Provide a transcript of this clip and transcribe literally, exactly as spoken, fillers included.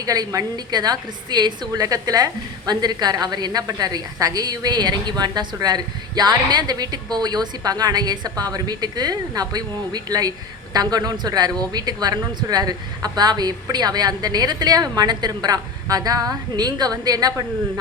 மன்னிக்க தான் கிறிஸ்து இயேசு உலகத்தில் வந்திருக்காரு. அவர் என்ன பண்ணுறாரு? சகேயுவே இறங்கி வான்னு தான் சொல்கிறாரு. யாருமே அந்த வீட்டுக்கு போக யோசிப்பாங்க. ஆனால் ஏசப்பா அவர் வீட்டுக்கு நான் போய் உன் வீட்டில் தங்கணும்னு சொல்கிறாரு, உன் வீட்டுக்கு வரணும்னு சொல்கிறாரு. அப்போ அவன் எப்படி அவன் அந்த நேரத்திலே அவன் மனம் திரும்புகிறான். அதான் நீங்கள் வந்து என்ன பண்ண.